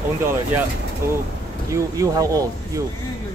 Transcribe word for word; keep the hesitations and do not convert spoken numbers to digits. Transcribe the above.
One dollar. Yeah. Oh, you you how old? You.